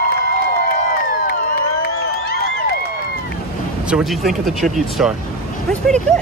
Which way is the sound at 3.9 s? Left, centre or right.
Centre.